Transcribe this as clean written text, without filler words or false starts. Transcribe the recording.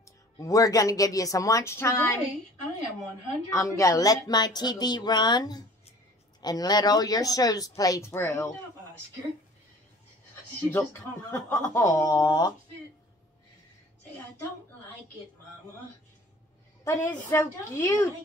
We're going to give you some watch time. Today, I am 100%. I'm going to let my TV run and let all your shows play through. Up, Oscar. Look. Aww. Say, I don't like it, Mama. But it's so cute.